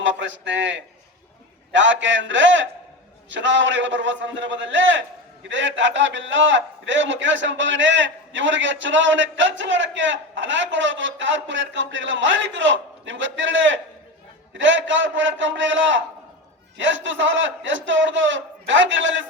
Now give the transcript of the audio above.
ನಮ್ಮ ಪ್ರಶ್ನೆ. ಯಾಕೆ ಅಂದ್ರೆ ಚುನಾವಣೆಗಳು ಬರುವ ಸಂದರ್ಭದಲ್ಲಿ ಇದೇ ಟಾಟಾ ಬಿರ್ಲಾ, ಇದೇ ಮುಖೇಶ್ ಅಂಬಾನಿ ಇವರಿಗೆ ಚುನಾವಣೆ ಖರ್ಚು ಮಾಡಕ್ಕೆ ಹಣ ಕೊಡೋದು ಕಾರ್ಪೊರೇಟ್ ಕಂಪನಿಗಳ ಮಾಲೀಕರು. ನಿಮ್ಗೆ ಗೊತ್ತಿರಲಿ, ಇದೇ ಕಾರ್ಪೊರೇಟ್ ಕಂಪನಿಗಳ ಎಷ್ಟು ಸಾಲ, ಎಷ್ಟು ಅವ್ರದ್ದು ಬ್ಯಾಂಕ್ಗಳಲ್ಲಿ.